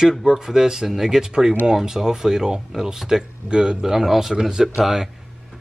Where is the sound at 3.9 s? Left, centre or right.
Centre.